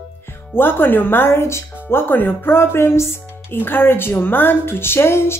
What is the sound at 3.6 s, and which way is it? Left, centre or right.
Speech, left.